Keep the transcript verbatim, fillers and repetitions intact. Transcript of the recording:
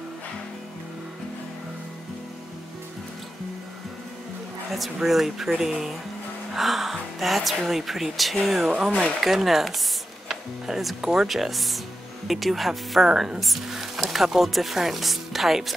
That's really pretty. That's really pretty too. Oh my goodness. That is gorgeous. They do have ferns, a couple different types.